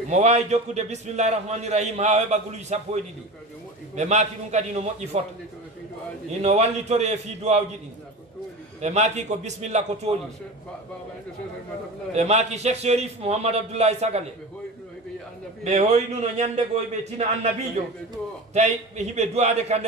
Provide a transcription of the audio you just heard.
Mo waawi jokkude bismillahi rahmani rahim haa o heɓa guluuji 12. Ɓe maaki ɗum kadi no moƴƴi fota. Hino wallitori e fii duwawji ɗin. Ɓe maaki ko bismillah ko tooli. Ɓe maaki Cheikh Chérif Mouhammad Abdoulaye Sagale. Ɓe hoyɗuno ñande goo ɓe tina annabiijo. Tawi ɓe hiɓe du'aade ka nder.